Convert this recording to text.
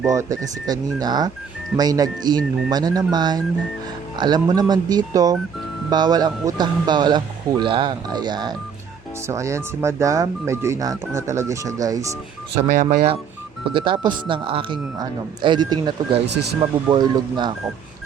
Bote kasi kanina may nag-inuman na naman. Alam mo naman dito, bawal ang utang, bawal ang kulang. Ayan. So ayan si Madam, medyo inaantok na talaga siya, guys. So maya maya, pagkatapos ng aking editing na to, guys, is mabuborlog na ako.